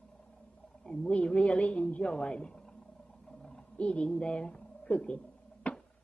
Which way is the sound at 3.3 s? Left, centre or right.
Centre.